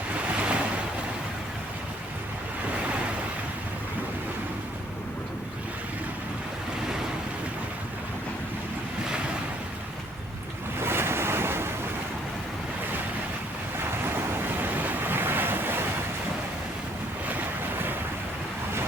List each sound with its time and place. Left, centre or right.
0.1 s waves: centre
10.8 s waves: right
14.0 s waves: right